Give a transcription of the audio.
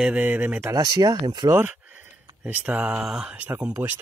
De Metalasia en flor. Está compuesta.